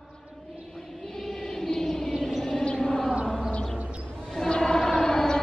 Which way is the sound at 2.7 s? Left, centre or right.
Left.